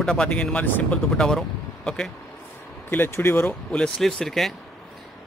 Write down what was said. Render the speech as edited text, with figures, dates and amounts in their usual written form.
துப்பட்டா பார்த்தீங்க, இந்த மாதிரி சிம்பிள் துப்பட்டா வரும். ஓகே, கீழே சுடி வரும், உள்ள ஸ்லீவ்ஸ் இருக்கேன்.